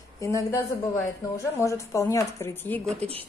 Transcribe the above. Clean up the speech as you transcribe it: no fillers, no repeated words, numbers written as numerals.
Иногда забывает, но уже может вполне открыть. Ей год и 4.